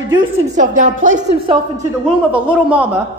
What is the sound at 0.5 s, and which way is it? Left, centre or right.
Speech, right.